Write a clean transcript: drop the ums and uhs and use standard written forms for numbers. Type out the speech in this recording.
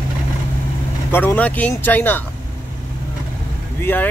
Corona king China. We are.